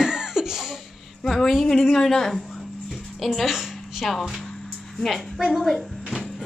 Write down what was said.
Right, where are you going to go now? In the shower. Okay. Wait, wait, wait.